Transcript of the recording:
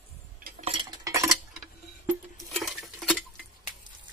(no speech)